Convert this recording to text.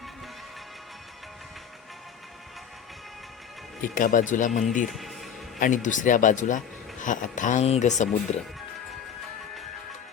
एका बाजूला मंदिर आणि दुसऱ्या बाजूला हा अथांग समुद्र.